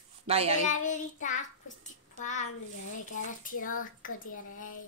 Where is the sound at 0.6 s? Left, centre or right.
Left.